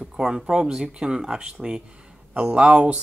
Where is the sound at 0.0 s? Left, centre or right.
Centre.